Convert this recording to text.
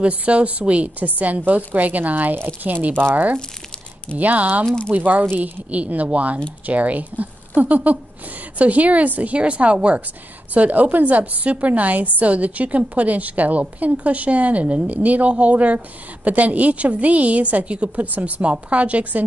Was so sweet to send both Greg and I a candy bar. Yum. We've already eaten the one, Jerry. So here's how it works. So it opens up super nice so that you can put in, she's got a little pin cushion and a needle holder, but then each of these, like you could put some small projects in.